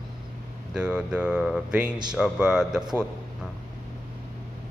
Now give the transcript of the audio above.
The veins of the foot. No?